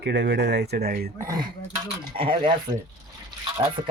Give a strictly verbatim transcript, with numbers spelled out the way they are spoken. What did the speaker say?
किडा बिडा जायचं डाळीत. असं असं.